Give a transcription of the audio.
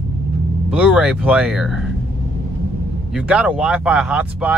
Blu-ray player. You've got a Wi-Fi hotspot.